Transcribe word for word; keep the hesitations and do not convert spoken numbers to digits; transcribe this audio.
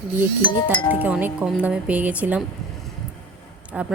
দিয়ে কিনি, তার থেকে অনেক কম দামে পেয়ে গেছিলাম। আপনার।